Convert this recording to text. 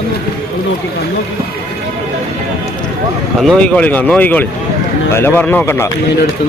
കന്ന് നോക്കിക്കോളി, കന്ന് നോക്കിക്കോളി, വില പറഞ്ഞു നോക്കണ്ട.